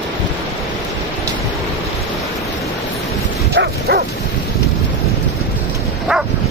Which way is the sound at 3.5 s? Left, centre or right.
Right.